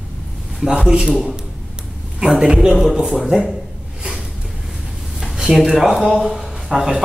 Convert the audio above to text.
Bajo y subo, manteniendo el cuerpo fuerte. Siguiente trabajo, trabajo de